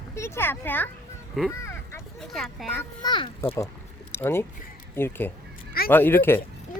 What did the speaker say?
이렇게 앞에요? 응? 이렇게 앞에요? 봐봐. 아니, 이렇게. 아, 이렇게.